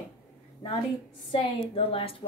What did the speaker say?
Naughty, say the last